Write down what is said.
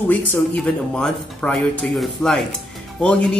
Weeks or even a month prior to your flight. All you need